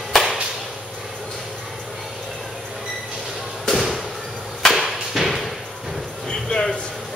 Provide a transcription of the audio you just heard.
You guys.